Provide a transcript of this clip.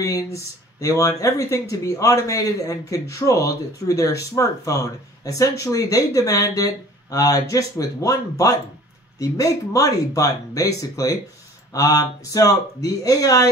They want everything to be automated and controlled through their smartphone. Essentially, they demand it just with one button. The make money button, basically. So the AI